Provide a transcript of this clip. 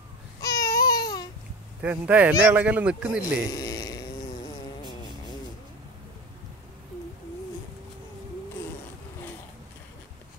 എന്താ ഇല ഇളകല് നിക്കുന്നില്ലേ?